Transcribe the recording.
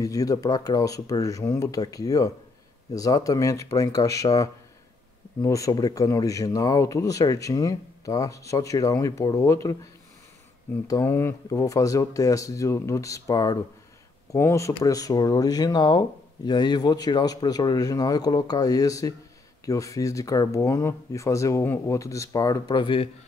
Medida para Crown Super Jumbo, tá aqui, ó, exatamente para encaixar no sobrecano original, tudo certinho, tá? Só tirar um e pôr outro. Então eu vou fazer o teste do disparo com o supressor original e aí vou tirar o supressor original e colocar esse que eu fiz de carbono e fazer o outro disparo para ver.